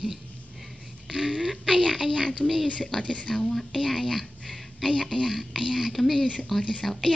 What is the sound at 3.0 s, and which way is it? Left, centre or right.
Speech, left.